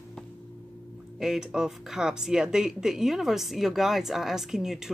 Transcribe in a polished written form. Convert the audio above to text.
Eight of Cups. Yeah, the universe, your guides are asking you to